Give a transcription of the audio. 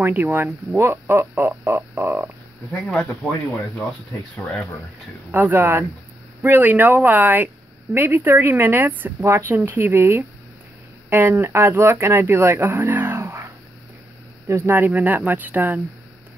Pointy one. Whoa, oh, oh, oh, oh. The thing about the pointy one is it also takes forever to Oh, God. Really, no lie. Maybe 30 minutes watching TV. And I'd look and I'd be like, oh no. There's not even that much done.